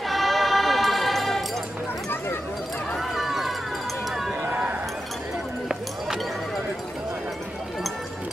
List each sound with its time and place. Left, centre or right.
0.1 s music: centre
3.0 s run: centre
4.4 s a sound: right